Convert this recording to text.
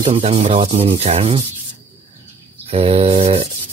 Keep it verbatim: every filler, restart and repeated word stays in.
Tentang merawat muncang, eh,